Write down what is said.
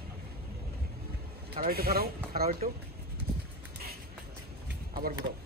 খাড়াও একটু, খাড়াও, খাড়াও একটু, আবার ঘুরাও।